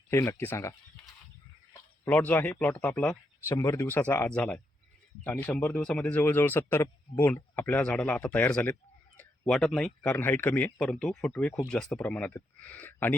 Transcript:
हे नक्की सांगा. प्लॉट जो आहे, प्लॉट आता आपला 100 दिवसाचा आज झाला आहे आणि 100 दिवसामध्ये जवळजवळ 70 बोंड आपल्या झाडाला आता तयार झालेत. वाटत नाही कारण हाईट कमी आहे, परंतु फुटवे खूप जास्त प्रमाणात आहेत आणि.